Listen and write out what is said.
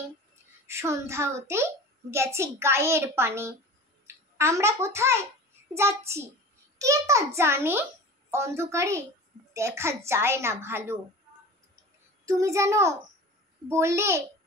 সন্ধ্যা হতেই গেছে গায়ের পানে। আমরা কোথায় যাচ্ছি কে তা জানে, অন্ধকারে দেখা যায় না ভালো। তুমি যেন বললে।